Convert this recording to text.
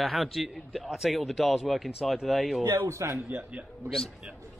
How do you, I take it all the dials work inside today, or? Yeah, all standard. Yeah. We're gonna, yeah.